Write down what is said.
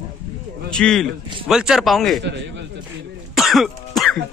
चील वल्चर पाओगे।